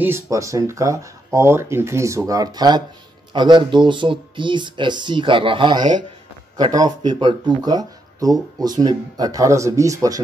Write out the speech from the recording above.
20% का और इंक्रीज होगा। अर्थात अगर 230 SC का रहा है cut off paper 2 का, तो उसमें 18 से 20%